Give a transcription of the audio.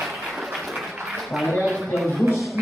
Pan Reakcja Zuszki.